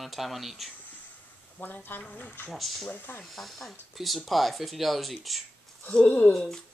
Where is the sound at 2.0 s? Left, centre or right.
Left.